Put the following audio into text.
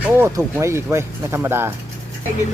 โอ้ ถูกหวยอีกเว้ย ไม่ธรรมดา